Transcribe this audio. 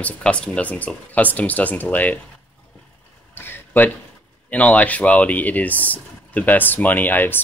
If customs doesn't delay it. But in all actuality, it is the best money I have